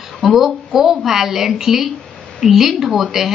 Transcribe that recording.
वो covalently linked होते हैं।